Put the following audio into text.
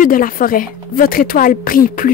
De la forêt, votre étoile brille plus.